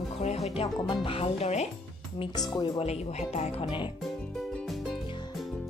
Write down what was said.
মাংসৰে সৈতে অকণমান ভালদৰে মিক্স কৰিব লাগিব হেতা এখনেৰে।